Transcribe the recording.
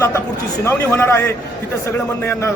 आता पुढची सुनावणी होणार आहे. तिथं सगळं म्हणणं यांना.